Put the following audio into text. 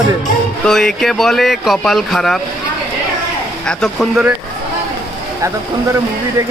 তো একে বলে কপাল খারাপ। এতক্ষণ ধরে মুভি দেখে।